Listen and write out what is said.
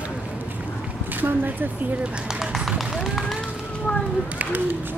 Mom, that's a theater behind us.